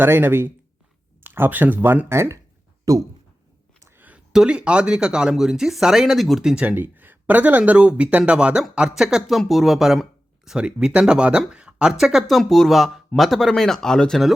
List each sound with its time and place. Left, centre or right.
0.0 s speech: right
2.9 s speech: right
3.8 s a sound: right
4.0 s speech: centre
6.7 s speech: right; by 14.3 s centre